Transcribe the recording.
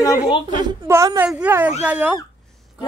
La boca. Vos me decías, decía yo.